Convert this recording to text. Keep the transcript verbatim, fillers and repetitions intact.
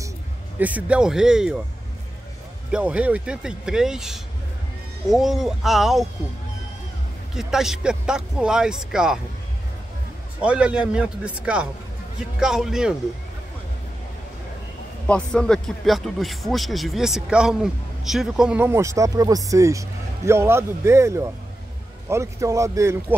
Esse Del Rey, ó. Del Rey oitenta e três, ouro a álcool, que tá espetacular esse carro. Olha o alinhamento desse carro, que carro lindo. Passando aqui perto dos Fuscas, vi esse carro, não tive como não mostrar para vocês. E ao lado dele, ó, olha o que tem ao lado dele, um